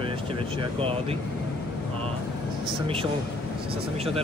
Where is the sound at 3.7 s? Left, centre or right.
Centre.